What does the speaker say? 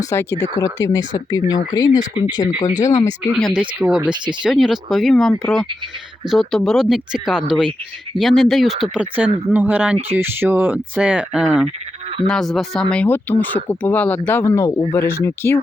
Сайті «Декоративний сад півдня України» з Кунченко Анжелами з півдня Одеської області. Сьогодні розповім вам про золотобородник цикадовий. Я не даю стопроцентну гарантію, що це назва саме його, тому що купувала давно у Бережнюків.